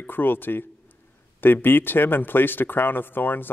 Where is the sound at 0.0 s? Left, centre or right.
Left.